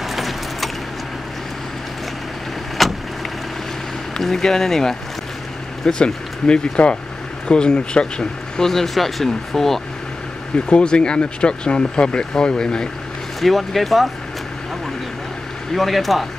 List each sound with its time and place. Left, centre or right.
0.0 s keys jangling: centre
2.8 s vehicle: centre
4.2 s speech: centre
10.7 s speech: centre
13.4 s speech: centre
15.7 s speech: centre